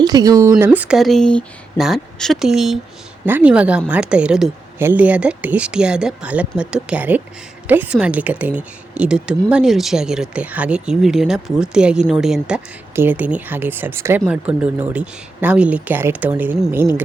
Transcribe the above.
ಎಲ್ರಿಗೂ ನಮಸ್ಕಾರ ರೀ. ನಾನು ಶ್ರುತಿ. ನಾನಿವಾಗ ಮಾಡ್ತಾ ಇರೋದು ಹೆಲ್ದಿಯಾದ ಟೇಸ್ಟಿಯಾದ ಪಾಲಕ್ ಮತ್ತು ಕ್ಯಾರೆಟ್ ರೈಸ್ ಮಾಡ್ಲಿಕ್ಕತ್ತೀನಿ. ಇದು ತುಂಬಾ ರುಚಿಯಾಗಿರುತ್ತೆ. ಹಾಗೆ ಈ ವಿಡಿಯೋನ ಪೂರ್ತಿಯಾಗಿ ನೋಡಿ ಅಂತ ಕೇಳ್ತೀನಿ. ಹಾಗೆ ಸಬ್ಸ್ಕ್ರೈಬ್ ಮಾಡಿಕೊಂಡು ನೋಡಿ. ನಾವಿಲ್ಲಿ ಕ್ಯಾರೆಟ್ ತೊಗೊಂಡಿದ್ದೀನಿ. ಮೇನ್.